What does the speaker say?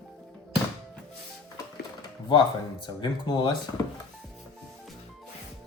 Вафельниця ввімкнулась.